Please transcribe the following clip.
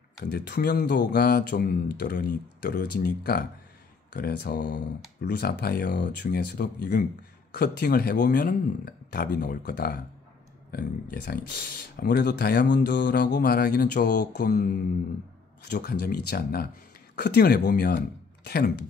근데 투명도가 좀 떨어지니까 그래서 블루 사파이어 중에서도 이건 커팅을 해보면은 답이 나올 거다 예상이. 아무래도 다이아몬드라고 말하기는 조금 부족한 점이 있지 않나. 커팅을 해보면 태는.